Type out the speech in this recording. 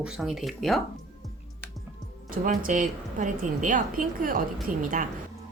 구성이 되어 있고요. 두 번째 팔레트인데요. 핑크 어딕트입니다.